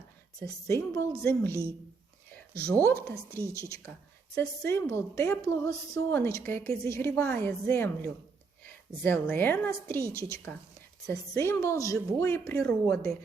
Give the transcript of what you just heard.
Це символ землі. Жовта стрічечка – це символ теплого сонечка, яке зігріває землю. Зелена стрічечка – це символ живої природи.